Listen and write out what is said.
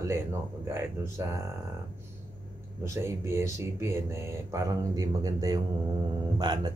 No? Kagaya dun sa ABS-CBN, eh, parang hindi maganda yung banat.